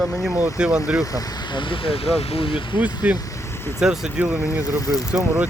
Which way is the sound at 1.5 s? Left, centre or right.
Left.